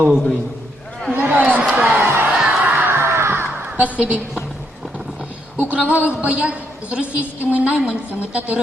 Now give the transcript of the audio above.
Україні! Героям слава! Спасибі. У кровавих боях з російськими найманцями та терористами.